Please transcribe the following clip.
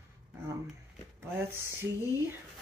Let's see.